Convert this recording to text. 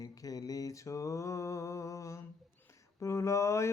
খেলিছ। প্রলয়।